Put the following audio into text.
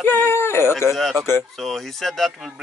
Yeah, okay. Exactly. Okay. So he said that will bring.